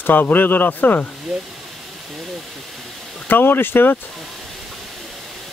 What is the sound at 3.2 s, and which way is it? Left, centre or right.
Speech, left.